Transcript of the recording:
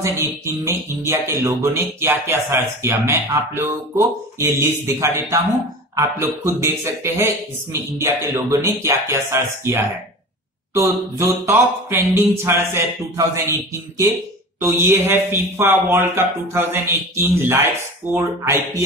2018 में इंडिया के लोगों ने क्या क्या सर्च किया, मैं आप लोगों को ये लिस्ट दिखा देता हूं। आप लोग खुद देख सकते हैं इसमें इंडिया के लोगों ने क्या क्या सर्च किया है। तो जो top trending search है 2018 के, तो ये है FIFA World Cup 2018 live score, IPL।